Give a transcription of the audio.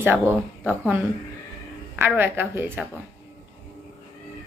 যাব, তখন আরও একা হয়ে যাব।